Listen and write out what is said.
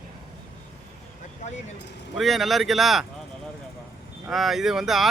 முருகன் நல்லா இருக்கீங்களா? இது வந்து.